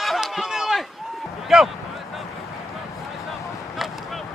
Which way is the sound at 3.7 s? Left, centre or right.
Centre.